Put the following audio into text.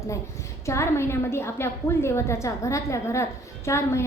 नाही. 4 महिन्यामध्ये आपल्या कुलदेवताचा घरातल्या घरात 4 महिन्या.